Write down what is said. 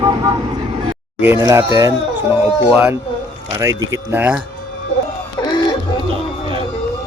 Lagay na natin sa mga upuan para idikit na. Ito, yan.